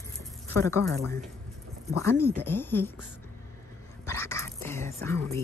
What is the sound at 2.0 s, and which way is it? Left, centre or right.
Speech, centre.